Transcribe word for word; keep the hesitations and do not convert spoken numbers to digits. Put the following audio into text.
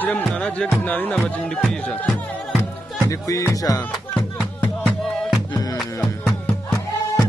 Nanagira nari nabaje ndi kwija. Ndi kwija. Mm.